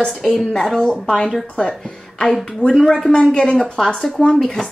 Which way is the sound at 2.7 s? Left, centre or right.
Centre.